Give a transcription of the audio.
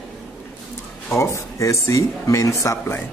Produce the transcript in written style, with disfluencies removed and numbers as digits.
Off AC main supply.